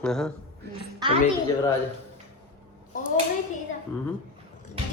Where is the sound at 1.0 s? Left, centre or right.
Centre.